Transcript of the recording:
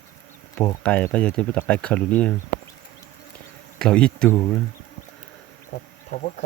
Puag qais pab yog tias peb cov qais khaws lug ni dlaug ib tug.